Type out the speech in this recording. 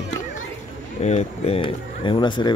Es una